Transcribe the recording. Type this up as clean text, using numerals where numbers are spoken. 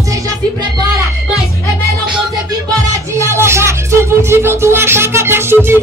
Você já se prepara, mas é melhor você vir para dialogar. Subo o nível do ataque, abaixo o nível.